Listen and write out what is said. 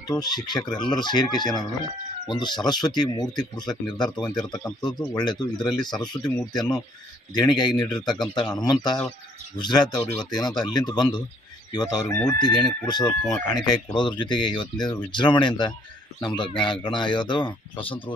ಮತ್ತು ಶಿಕ್ಷಕರೆಲ್ಲರೂ ಸೇರಿಕೆ ಏನಂದ್ರೆ ಒಂದು ಸರಸ್ವತಿ ಮೂರ್ತಿ ಕೂಡ್ಸೋಕೆ ನಿರ್ಧಾರ ತೊಗೊಂತಿರ್ತಕ್ಕಂಥದ್ದು ಒಳ್ಳೆಯದು. ಇದರಲ್ಲಿ ಸರಸ್ವತಿ ಮೂರ್ತಿಯನ್ನು ದೇಣಿಗೆಯಾಗಿ ನೀಡಿರ್ತಕ್ಕಂಥ ಹನುಮಂತ ಗುಜರಾತ್ ಅವರು ಇವತ್ತು ಏನಂತ ಅಲ್ಲಿಂದ ಬಂದು ಇವತ್ತು ಅವ್ರಿಗೆ ಮೂರ್ತಿ ದೇಣಿಗೆ ಕೊಡಿಸೋ ಕಾಣಿಕೆಯಾಗಿ ಕೊಡೋದ್ರ ಜೊತೆಗೆ ಇವತ್ತಿನ ವಿಜೃಂಭಣೆಯಿಂದ ನಮ್ಮದು ಗಣ ಯಾವುದು ಸ್ವತಂತ್ರ.